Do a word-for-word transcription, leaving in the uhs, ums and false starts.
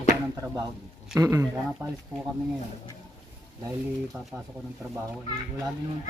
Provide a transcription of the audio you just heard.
Ng trabaho dito. Mm-mm. Kaya nga paalis po kami ngayon. Dahil ipapasok ko ng trabaho, eh, wala din naman.